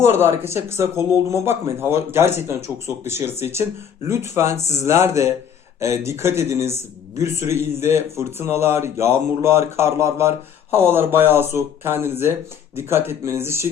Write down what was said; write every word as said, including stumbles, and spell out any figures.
Bu arada arkadaşlar, kısa kollu olduğuma bakmayın. Hava gerçekten çok soğuk dışarısı için. Lütfen sizler de e, dikkat ediniz. Bir sürü ilde fırtınalar, yağmurlar, karlar var. Havalar bayağı soğuk. Kendinize dikkat etmenizi.